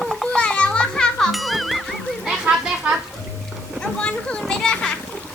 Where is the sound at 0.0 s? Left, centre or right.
Centre.